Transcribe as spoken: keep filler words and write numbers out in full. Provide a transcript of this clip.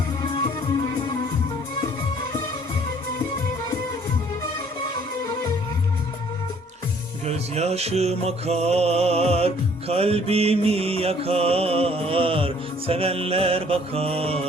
Gözyaşım akar, kalbimi yakar, sevenler bakar.